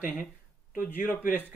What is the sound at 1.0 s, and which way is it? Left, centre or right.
Speech, left.